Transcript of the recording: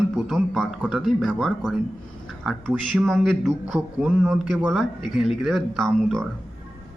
প্রথম পাটকোঠাটি ব্যবহার করেন। আর পশ্চিমবঙ্গের দুঃখ কোন নদকে বলা হয়? এখানে লিখে দেবে দামোদর।